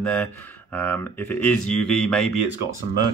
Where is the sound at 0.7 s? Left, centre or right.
Centre.